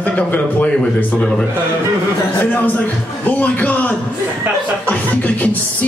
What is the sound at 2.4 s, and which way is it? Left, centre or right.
A man's voice, left.